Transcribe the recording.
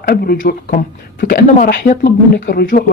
رجوعكم، فكأنما راح يطلب منك الرجوع.